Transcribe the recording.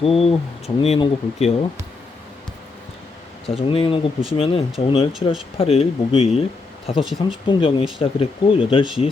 정리해 놓은 거 볼게요. 자, 정리해 놓은 거 보시면은, 자, 오늘 7월 18일 목요일 5시 30분경에 시작을 했고 8시